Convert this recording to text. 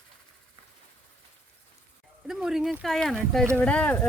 ഇത് മുരിങ്ങക്കായാണ് കേട്ടോ. ഇതിവിടെ